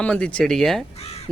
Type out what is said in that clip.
சாமந்தி செடியை.